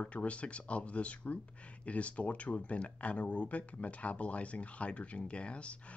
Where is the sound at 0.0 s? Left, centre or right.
Left.